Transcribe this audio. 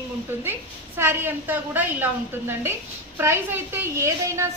ఉంటుంది. శారీ అంతా కూడా ఇలా ఉంటుందండి. ప్రైస్ అయితే ఏదైనా.